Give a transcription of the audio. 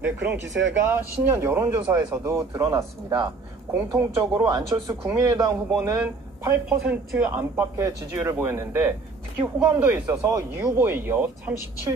네, 그런 기세가 신년 여론조사에서도 드러났습니다. 공통적으로 안철수 국민의당 후보는 8% 안팎의 지지율을 보였는데 특히 호감도에 있어서 이 후보에 이어 37.